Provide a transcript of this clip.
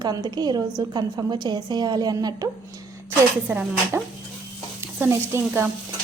అందుకే ఈరోజు కన్ఫామ్గా చేసేయాలి అన్నట్టు చేసేసారనమాట. సో నెక్స్ట్ ఇంకా.